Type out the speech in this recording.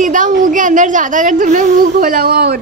सीधा मुंह के अंदर जाता अगर तुमने मुंह खोला हुआ होता।